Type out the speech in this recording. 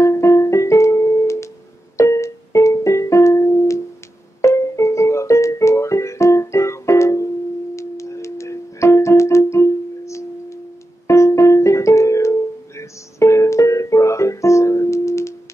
Jesus loves you more than you will know. Hey, hey, hey. Miss Smith Robinson.